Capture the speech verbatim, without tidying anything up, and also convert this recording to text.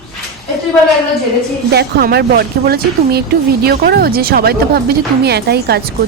দেখো, আমার বরকে বলেছি তুমি একটু ভিডিও করো, যে সবাই তো ভাববে যে তুমি একাই কাজ করছো।